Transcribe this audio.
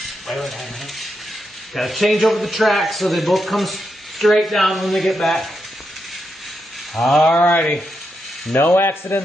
Wait, wait, wait. Got to change over the tracks so they both come straight down when they get back. Alrighty. No accidents.